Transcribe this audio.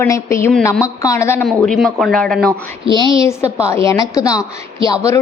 அரவணைப்பையும் நமக்கானதாக நம்ம உரிமை கொண்டாடணும். ஏன் ஏசப்பா எனக்கு தான். அவருடைய.